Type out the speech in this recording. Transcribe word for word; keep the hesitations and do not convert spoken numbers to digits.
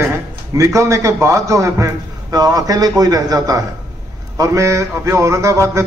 हैं। निकलने के बाद जो है फ्रेंड्स, अकेले कोई रह जाता है। और मैं अभी औरंगाबाद में।